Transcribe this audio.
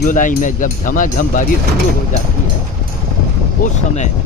जुलाई में जब झमाझम बारिश शुरू हो जाती है, उस समय।